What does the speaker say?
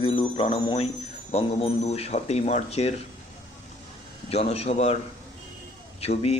প্রাণময় বঙ্গবন্ধু 7ই মার্চের জনসভার ছবি।